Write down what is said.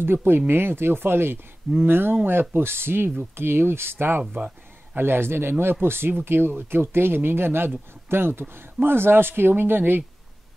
Depoimento, eu falei, não é possível que eu estava, aliás, não é possível que eu tenha me enganado tanto, mas acho que eu me enganei.